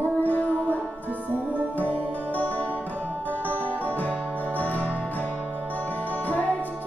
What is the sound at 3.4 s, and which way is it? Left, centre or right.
Music, left.